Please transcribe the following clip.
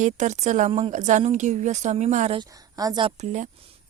तर चला मग जाणून घेऊया स्वामी महाराज आज आपल्या.